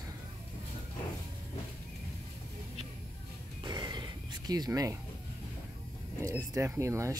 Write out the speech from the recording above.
Excuse me. It is definitely lunch.